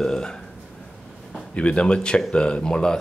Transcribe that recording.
If you never check the molar.